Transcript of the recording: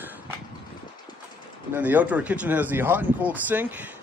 And then the outdoor kitchen has the hot and cold sink.